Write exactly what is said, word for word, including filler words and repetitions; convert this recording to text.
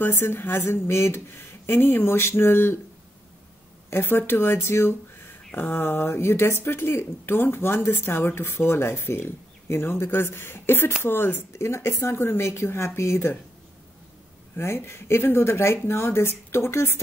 Person hasn't made any emotional effort towards you. Uh, you desperately don't want this tower to fall, I feel, you know, because if it falls, you know, it's not gonna make you happy either, right? Even though the right now there's total